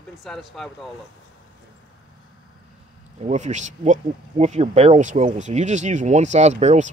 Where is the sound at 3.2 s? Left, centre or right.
Right.